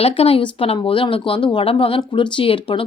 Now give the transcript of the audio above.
விளக்கெண்ணெய் யூஸ் பண்ணும்போது நம்மளுக்கு வந்து உடம்புல வந்து குளிர்ச்சி ஏற்படும்.